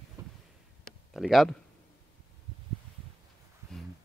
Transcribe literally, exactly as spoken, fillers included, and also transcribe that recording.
Tá ligado?